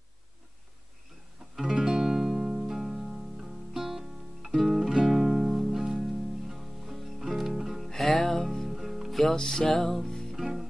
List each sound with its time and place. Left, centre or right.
1.6 s music: centre
8.0 s music: centre
8.6 s music: centre
9.1 s music: centre
10.3 s music: centre